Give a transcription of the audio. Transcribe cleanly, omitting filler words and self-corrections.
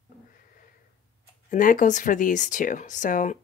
And that goes for these two. So